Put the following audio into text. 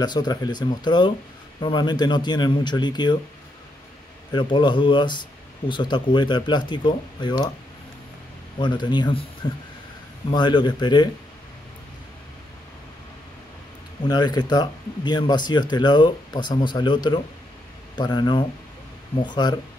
Las otras que les he mostrado. Normalmente no tienen mucho líquido, pero por las dudas uso esta cubeta de plástico. Ahí va. Bueno, tenían más de lo que esperé. Una vez que está bien vacío este lado, pasamos al otro para no mojar.